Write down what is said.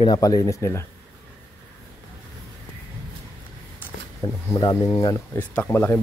Pinapalinis nila. Ano, maraming ano, stock, malaking.